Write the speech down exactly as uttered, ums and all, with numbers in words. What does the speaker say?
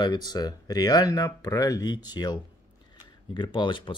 Реально пролетел. Игорь Павлович.